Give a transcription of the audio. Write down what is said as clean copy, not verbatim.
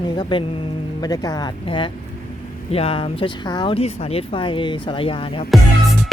นี่ก็เป็นบรรยากาศนะฮะ ยามเช้าๆที่สถานีรถไฟศาลายานะครับ